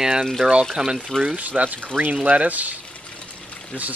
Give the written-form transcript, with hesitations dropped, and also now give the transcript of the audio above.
And they're all coming through, so that's green lettuce. This is